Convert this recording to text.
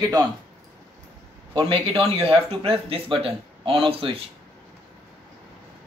It on. For make it on, you have to press this button, on off switch.